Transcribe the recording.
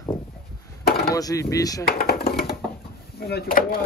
Може і більше. Ми натюкували.